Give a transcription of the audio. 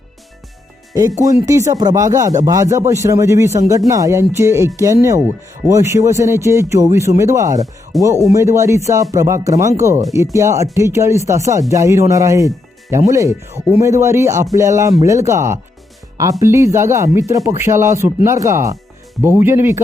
29 प्रभागात भाजप, श्रमजीवी संघटना यांचे 91 व शिवसेनेचे 24 उमेदवार व उमेदवारीचा प्रभाग क्रमांक येत्या 48 तासात जाहीर होणार आहेत. त्यामुळे उमेदवारी आपल्याला मिळेल का? आपली जागा मित्रपक्षाला सुटणार का? बहुजन विकास.